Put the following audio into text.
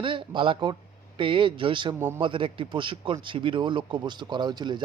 বালাকোটে জৈশ-এ মোহাম্মদের একটি প্রশিক্ষণ শিবিরও লক্ষ্যবস্তু করা হয়েছিল।